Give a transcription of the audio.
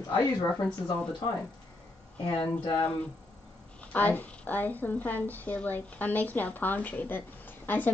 I use references all the time. And I sometimes feel like I'm making a palm tree, but I